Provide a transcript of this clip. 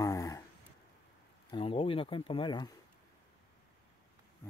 Un endroit où il y en a quand même pas mal, hein.